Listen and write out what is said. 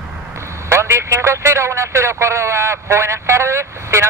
Bondi 5010 Córdoba, buenas tardes. Tiene